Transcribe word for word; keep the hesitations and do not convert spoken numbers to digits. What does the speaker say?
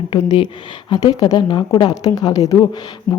అంటుంది. అదే కదా నాకు కూడా అర్థం కాలేదు.